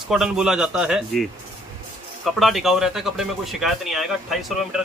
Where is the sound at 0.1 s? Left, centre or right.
Centre.